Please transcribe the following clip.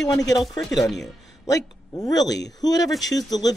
Want to get all crooked on you. Like, really, who would ever choose to live